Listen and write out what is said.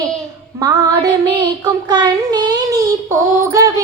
மாடு மேய்க்கும் கண்ணே நீ போக.